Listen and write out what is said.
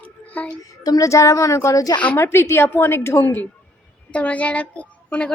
High. তোমরা যারা মনে করো যে আমার প্রীতি আপু অনেক ঢঙ্গি, তোমরা যারা মনে।